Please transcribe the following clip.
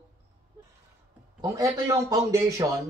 Kung ito yung foundation,